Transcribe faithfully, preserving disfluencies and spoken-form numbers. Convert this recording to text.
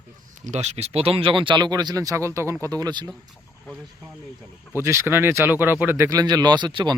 দশ পিস। প্রথম যখন চালু করেছিলেন ছাগল, তখন কতগুলো ছিল? পঁচিশখানা নিয়ে চালু। পঁচিশখানা নিয়ে চালু করার পরে দেখলেন যে লস হচ্ছে, বন্ধ।